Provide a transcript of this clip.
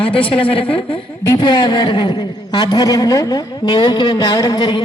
ఆదేశాల మేరకు డిపిఆర్ గారి ఆధ్వర్యంలో మీ ఊరికి మేము రావడం జరిగింది.